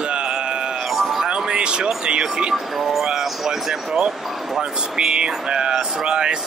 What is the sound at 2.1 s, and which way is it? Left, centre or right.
Speech, right.